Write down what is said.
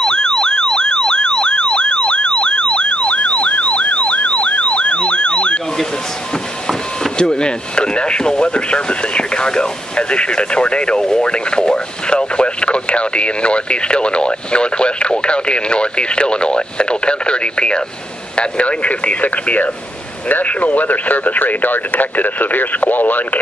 I need to go get this. Do it, man. The National Weather Service in Chicago has issued a tornado warning for southwest Cook County in northeast Illinois, northwest Will County in northeast Illinois until 10:30 p.m. At 9:56 p.m., National Weather Service radar detected a severe squall line.